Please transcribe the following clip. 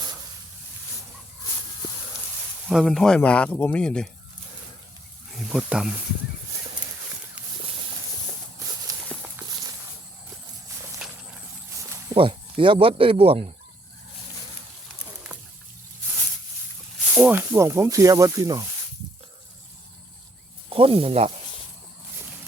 ว่ามันฮอยหมาก็บ่มีเด้ นี่บ่ตำ โอ้ย เสียเบิดได้บ่วง โอ้ย บ่วงผมเสียเบิดพี่น้อง คนนั่นล่ะ